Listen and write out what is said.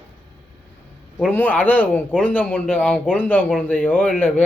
ஒரு அதாவது உன் கொழுந்தன் அவன் கொழுந்தன் குழந்தையோ இல்லை.